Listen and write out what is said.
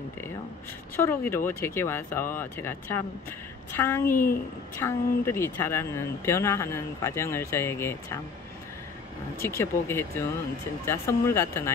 인데요. 초록이로 제게 와서 제가 참 창들이 자라는 변화하는 과정을 저에게 참 지켜보게 해준 진짜 선물 같은.